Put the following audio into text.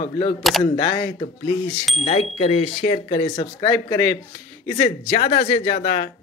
Vlog पसंद आए तो प्लीज़ लाइक करें, शेयर करें, सब्सक्राइब करें, इसे ज़्यादा से ज़्यादा।